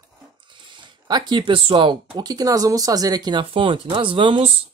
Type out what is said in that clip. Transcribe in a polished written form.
Aqui, pessoal, o que que nós vamos fazer aqui na fonte? Nós vamos